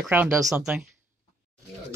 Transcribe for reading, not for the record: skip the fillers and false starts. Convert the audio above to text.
The crown does something.